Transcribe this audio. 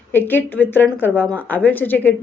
એક કીટ વિતરણ કરવામાં આવેલ છે, જે કીટ.